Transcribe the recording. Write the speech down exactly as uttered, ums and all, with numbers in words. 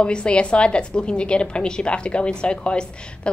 Obviously, a side that's looking to get a premiership after going so close the